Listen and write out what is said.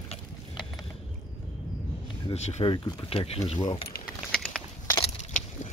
And that's a very good protection as well.